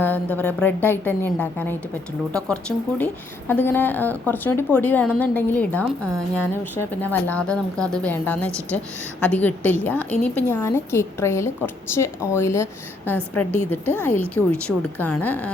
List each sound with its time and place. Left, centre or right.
0.0 s a woman's voice: centre